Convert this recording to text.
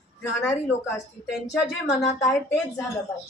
राहणारी लोक असतील, त्यांच्या जे मनात आहे तेच झालं पाहिजे.